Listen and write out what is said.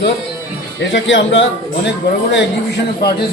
এটাকে আমরা অনেক বড় বড় এক্সিবিশনে পার্টিসিপেট।